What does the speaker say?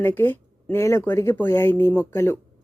నేల కొరిగిపోయాయి నీ మొక్కలు.